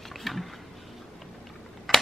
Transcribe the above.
Okay.